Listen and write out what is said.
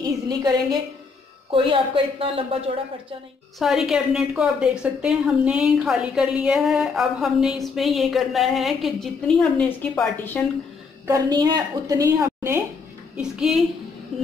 Easily करेंगे, कोई आपका इतना लंबा चौड़ा खर्चा नहीं। सारी कैबिनेट को आप देख सकते हैं हमने खाली कर लिया है। अब हमने इसमें ये करना है कि जितनी हमने इसकी पार्टीशन करनी है उतनी हमने इसकी।